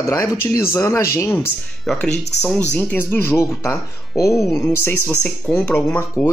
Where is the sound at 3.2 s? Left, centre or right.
Left.